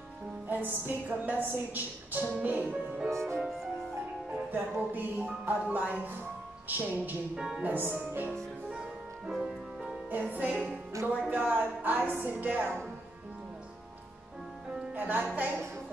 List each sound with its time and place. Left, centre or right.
0.5 s a woman's voice: right
3.2 s music: centre
4.5 s music: right
7.3 s speech: centre
7.6 s music: right
8.6 s music: centre
9.3 s music: centre
10.1 s music: right
11.3 s a woman's voice: right
15.0 s a woman's voice: right